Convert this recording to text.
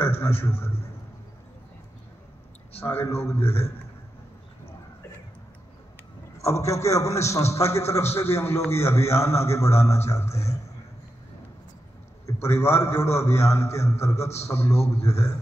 बैठना शुरू करिए सारे लोग जो है। अब क्योंकि अपनी संस्था की तरफ से भी हम लोग ये अभियान आगे बढ़ाना चाहते हैं कि परिवार जोड़ो अभियान के अंतर्गत सब लोग जो है।